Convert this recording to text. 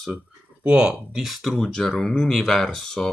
Può distruggere un universo.